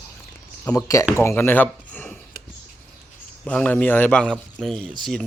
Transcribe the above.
เรามาแกะกล่องกันนะครับ บ้างในมีอะไรบ้างครับนี่ซีล